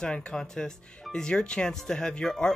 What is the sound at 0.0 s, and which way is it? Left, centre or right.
Speech, left.